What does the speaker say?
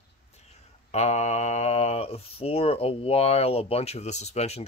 For a while, a bunch of the suspension